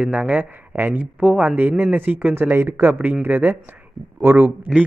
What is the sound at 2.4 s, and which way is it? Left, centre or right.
Speech, right.